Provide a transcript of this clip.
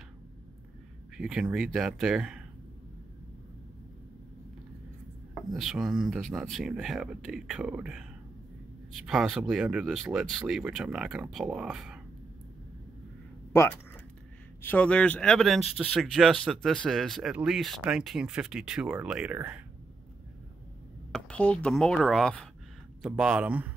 If you can read that there. This one does not seem to have a date code. It's possibly under this lead sleeve, which I'm not going to pull off. But, so there's evidence to suggest that this is at least 1952 or later. I pulled the motor off the bottom.